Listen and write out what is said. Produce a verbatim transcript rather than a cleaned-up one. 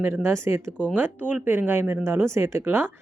இருந்தால் சேர்த்துக்கோங்க, தூள் பெருங்காயம் இருந்தாலும் சேர்த்துக்கலாம்.